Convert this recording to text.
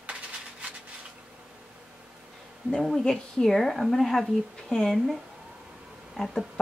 And then when we get here, I'm going to have you pin at the